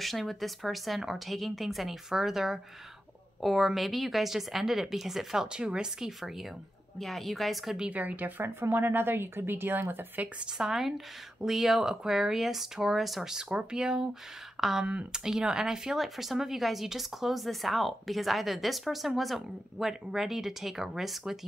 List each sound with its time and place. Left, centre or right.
0.0 s speech: centre
7.0 s speech: centre
7.9 s speech: right
8.5 s speech: right
10.6 s speech: centre